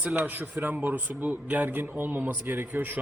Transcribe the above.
Mesela şu fren borusu, bu gergin olmaması gerekiyor. Şu